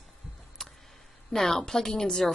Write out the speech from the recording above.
Now, plugging in 0